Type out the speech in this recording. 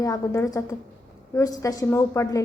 अगोदरच आता व्यवस्थित अशी मऊ पडलेली.